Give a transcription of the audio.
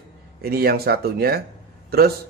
Ini yang satunya. Terus